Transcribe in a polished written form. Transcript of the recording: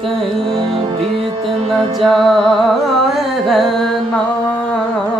कहीं बीत न जाए रहना।